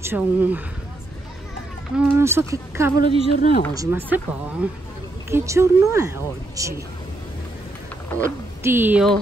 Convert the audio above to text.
C'è un... Non so che cavolo di giorno è oggi, ma se può... Che giorno è oggi? Oddio.